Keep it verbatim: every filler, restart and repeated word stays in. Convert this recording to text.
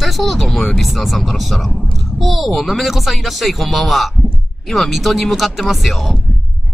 対そうだと思うよ、リスナーさんからしたら。おー、なめねこさんいらっしゃい、こんばんは。今、水戸に向かってますよ。